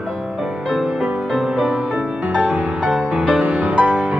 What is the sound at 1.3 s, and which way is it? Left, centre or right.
Music, centre.